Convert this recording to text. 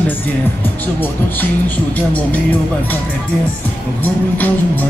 了点，这我都清楚，但我没有办法改变。我会各种。